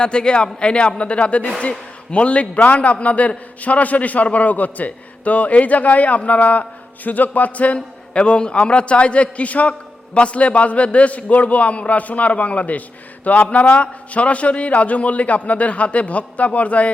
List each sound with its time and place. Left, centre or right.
0.0 s a man's voice: left
13.7 s a man's voice: left